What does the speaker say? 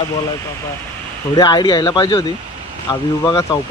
बोलायचं आता, थोडी आयडी यायला पाहिजे होती. हा व्ह्यू बघा चौपाटी.